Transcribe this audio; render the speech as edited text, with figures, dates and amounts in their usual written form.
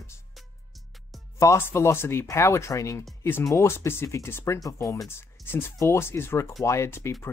Fast velocity power training is more specific to sprint performance since force is required to be